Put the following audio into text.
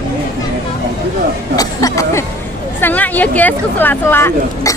Sengak ya guys, keselak-selak.